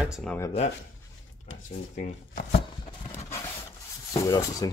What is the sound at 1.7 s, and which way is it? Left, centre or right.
Speech, left.